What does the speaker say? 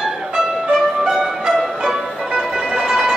(no speech)